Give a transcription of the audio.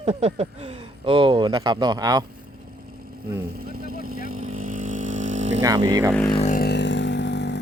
โอ้นะครับเนาะเอา เป็นงามอีครับ